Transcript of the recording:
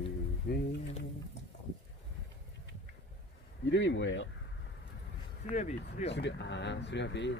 이름이 뭐예요? 수렵이, 수렵. 수렵, 아, 수렵이.